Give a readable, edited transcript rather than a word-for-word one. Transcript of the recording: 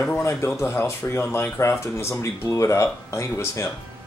Remember when I built a house for you on Minecraft and somebody blew it up? I think it was him.